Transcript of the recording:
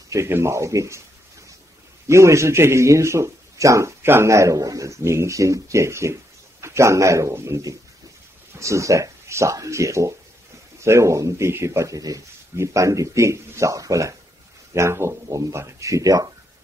这些毛病，因为是这些因素障碍了我们明心见性，障碍了我们的自在洒解脱，所以我们必须把这些一般的病找出来，然后我们把它去掉。